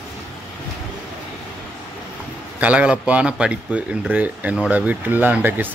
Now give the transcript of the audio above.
கலகலப்பான படிப்பு இன்று என்னோட வீட்டிலாம் இன்றைக்கு.